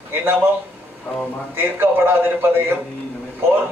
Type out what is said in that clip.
இன்னமும் தீர்க்கப்படாதிருப்பதையும் போர்.